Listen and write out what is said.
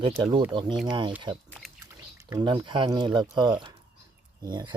ก็จะรูดออกง่ายๆครับ ตรงด้านข้างนี่เราก็ อย่างเงี้ยครับ